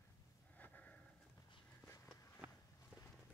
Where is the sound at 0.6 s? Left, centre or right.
Left.